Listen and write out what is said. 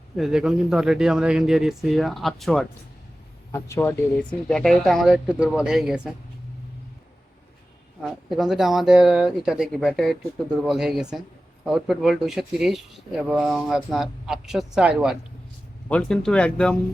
দেখুন কিন্তু অলরেডি আমরা এখানে দিয়ে দিচ্ছি 800 ওয়াট, 800 ওয়াট দিয়ে দিয়েছি। ব্যাটারিটা আমাদের একটু দুর্বল হয়ে গেছে। এখন যদি আমাদের এটা দেখি, ব্যাটারি একটু দুর্বল হয়ে গেছে। আউটপুট ভোল্ট 230 এবং আপনার 804 ওয়াট ভোল্ট কিন্তু একদম।